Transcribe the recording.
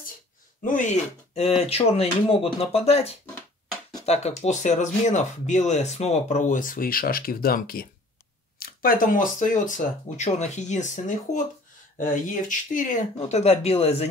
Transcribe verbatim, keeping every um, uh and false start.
Ну и э, черные не могут нападать, так как после разменов белые снова проводят свои шашки в дамки. Поэтому остается у черных единственный ход э, е эф четыре. Ну тогда белые.